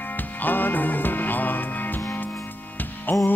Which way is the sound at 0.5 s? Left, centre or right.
Left.